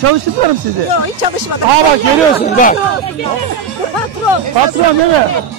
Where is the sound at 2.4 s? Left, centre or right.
Left.